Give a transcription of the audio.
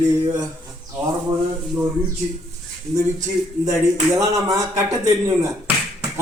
வரும்போது இந்த ஒரு வீச்சு, இந்த வீச்சு, இந்த அடி, இதெல்லாம் நம்ம கட்ட தெரிஞ்சவங்க.